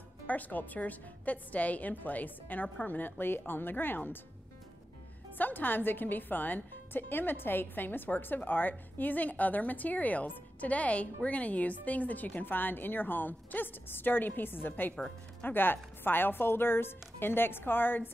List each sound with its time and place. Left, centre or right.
0.3 s a woman's voice: left
5.4 s speech: left